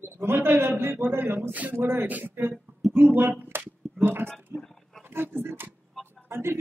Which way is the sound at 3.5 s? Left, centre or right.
Right.